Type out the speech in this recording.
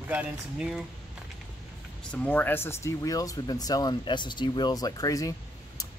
We got in some more SSD wheels. We've been selling SSD wheels like crazy.